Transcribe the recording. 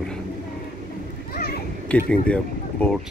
Keeping their boats.